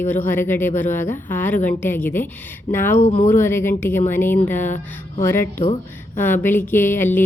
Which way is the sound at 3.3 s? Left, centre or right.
Centre.